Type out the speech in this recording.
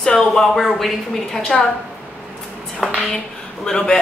So while we're waiting for me to catch up, tell me a little bit.